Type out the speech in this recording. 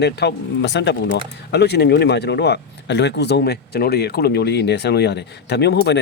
နဲ့ထောက်မစမ်းတတ်ဘူးနော်။အဲ့လိုချင်းမျိုးတွေမှာကျွန်တော်တို့ကအလွယ်ကူဆုံးပဲကျွန်တော်တို့အခုလိုမျိုးလေးနဲ့စမ်းလို့ရတယ်။ဒါမျိုးမဟုတ်ဘဲနဲ့။